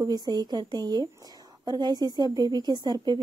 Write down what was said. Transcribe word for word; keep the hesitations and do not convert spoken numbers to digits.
को भी सही करते हैं ये। और गाइस इसे आप बेबी के सर पे भी।